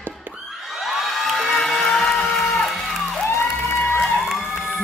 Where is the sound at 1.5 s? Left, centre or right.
Centre.